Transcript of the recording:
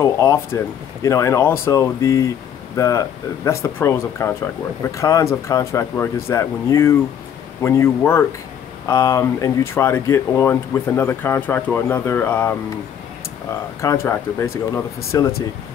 Often, you know, and also that's the pros of contract work. The cons of contract work is that when you work and you try to get on with another contractor or another contractor, basically another facility,